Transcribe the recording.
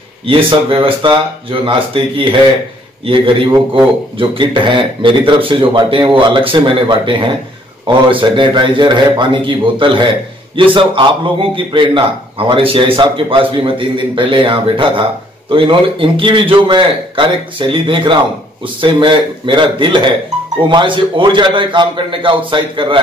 ये सब व्यवस्था जो नाश्ते की है, ये गरीबों को जो किट है मेरी तरफ से जो बांटे हैं वो अलग से मैंने बांटे हैं, और सैनिटाइजर है, पानी की बोतल है, ये सब आप लोगों की प्रेरणा। हमारे सीआई साहब के पास भी मैं 3 दिन पहले यहाँ बैठा था, तो इन्होंने इनकी भी जो मैं कार्यशैली देख रहा हूँ उससे मेरा दिल है वो वहां से और ज्यादा काम करने का उत्साहित कर रहा है।